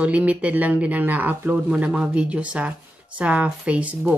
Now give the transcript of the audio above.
Limited lang din ang na-upload mo na mga video sa Facebook.